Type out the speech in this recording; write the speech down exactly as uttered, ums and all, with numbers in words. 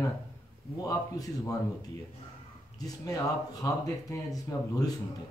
ना, वो आपकी उसी ज़ुबान में होती है जिसमें आप ख्वाब देखते हैं, जिसमें आप लोरी सुनते हैं।